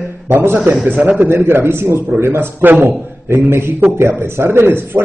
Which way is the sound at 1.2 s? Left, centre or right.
Right.